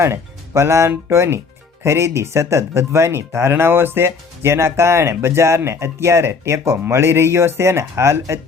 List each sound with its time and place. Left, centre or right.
0.0 s speech: right